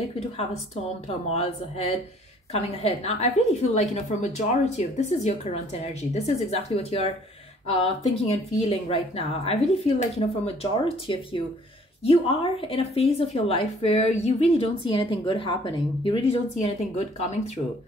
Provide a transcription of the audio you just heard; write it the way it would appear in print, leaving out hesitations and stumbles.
We do have a storm turmoils ahead, coming ahead. Now, I really feel like, you know, for majority of this is your current energy. This is exactly what you're thinking and feeling right now. I really feel like, you know, for majority of you, you are in a phase of your life where you really don't see anything good happening. You really don't see anything good coming through.